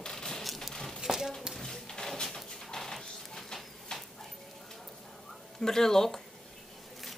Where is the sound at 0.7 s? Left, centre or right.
Centre.